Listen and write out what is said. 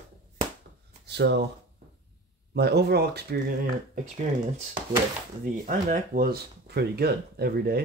So my overall experience with the iMac was pretty good every day.